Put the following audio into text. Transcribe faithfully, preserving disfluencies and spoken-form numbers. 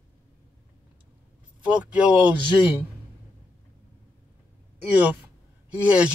Fuck your O G if he has